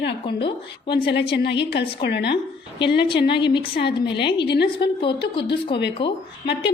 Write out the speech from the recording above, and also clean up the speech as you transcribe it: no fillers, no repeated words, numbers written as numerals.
ಹಾಕ್ಕೊಂಡು ಒಂದ್ಸಲ ಚೆನ್ನಾಗಿ ಕಲಿಸ್ಕೊಳ್ಳೋಣ. ಎಲ್ಲ ಚೆನ್ನಾಗಿ ಮಿಕ್ಸ್ ಆದಮೇಲೆ ಇದನ್ನು ಸ್ವಲ್ಪ ಹೊತ್ತು ಕುದಿಸ್ಕೋಬೇಕು. ಮತ್ತೆ.